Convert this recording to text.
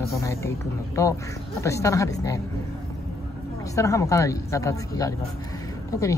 整えていくのと、あと下の歯ですね。下の歯もかなりガタつきがあります。特に。